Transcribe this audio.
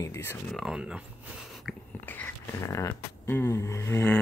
Do something on them.